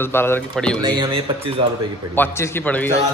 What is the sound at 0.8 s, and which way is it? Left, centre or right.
Speech, centre.